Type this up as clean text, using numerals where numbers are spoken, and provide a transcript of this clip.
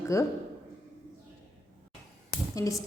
ഇനി.